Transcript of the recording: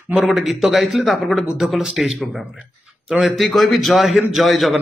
ମୋର ଗୋଟେ ଗୀତ ଗାଇଥିଲି, ତାପରେ ଗୋଟେ ବୁଦ୍ଧ କଲ ଷ୍ଟେଜ ପ୍ରୋଗ୍ରାମରେ। ତେଣୁ ଏତିକି କହିବି, ଜୟ ହିନ୍ଦ, ଜୟ ଜଗନ୍ନାଥ।